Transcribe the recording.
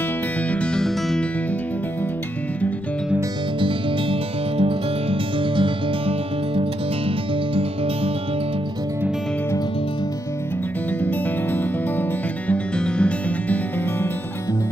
(no speech)